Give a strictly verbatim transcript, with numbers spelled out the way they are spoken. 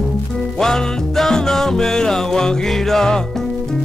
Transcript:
Guantanamera, Guajira.